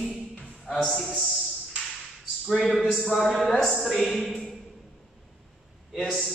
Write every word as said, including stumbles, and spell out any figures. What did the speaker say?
Uh, six. Square root of this value less three is